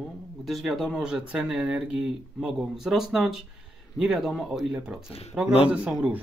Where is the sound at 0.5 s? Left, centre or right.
Centre.